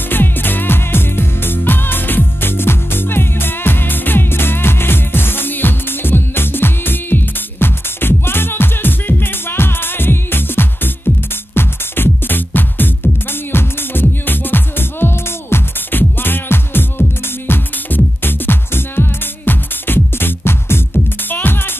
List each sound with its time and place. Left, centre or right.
0.1 s music: left